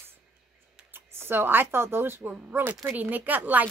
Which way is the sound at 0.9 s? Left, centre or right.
Right.